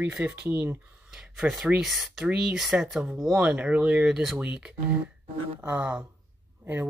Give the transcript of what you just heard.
315 for three sets of one earlier this week. And it